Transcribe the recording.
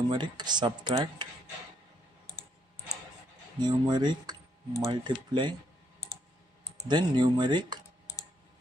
Numeric subtract, numeric multiply, then numeric.